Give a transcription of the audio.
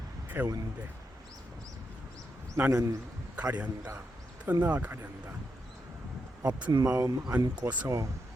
해운대. 나는 가련다, 떠나가련다. 아픈 마음 안고서.